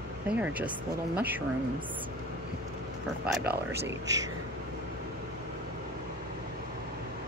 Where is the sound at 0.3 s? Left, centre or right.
Centre.